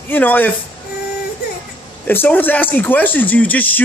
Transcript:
You know, if someone's asking questions, you just shoot.